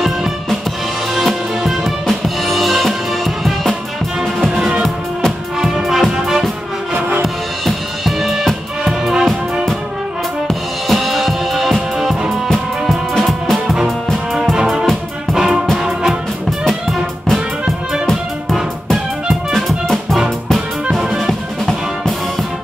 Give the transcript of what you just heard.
(no speech)